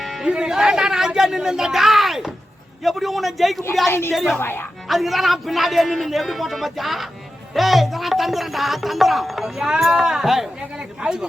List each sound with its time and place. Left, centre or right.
0.2 s speech: centre
2.8 s music: centre
4.4 s speech: left
4.9 s music: centre
10.0 s speech: centre
10.8 s speech: right